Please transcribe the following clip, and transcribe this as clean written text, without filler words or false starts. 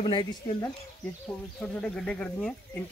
बनाई थी इसके अंदर, ये छोटे छोटे गड्ढे कर दिए हैं। इनके।